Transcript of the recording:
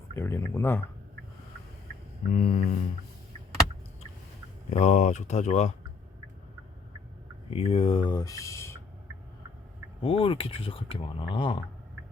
열리는구나. 야, 좋다, 좋아. 이야, 씨. 뭐 이렇게 조작할 게 많아.